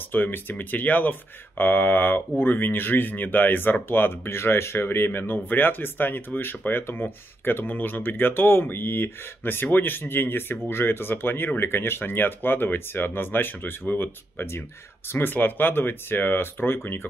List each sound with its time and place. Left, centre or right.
0.1 s speech: left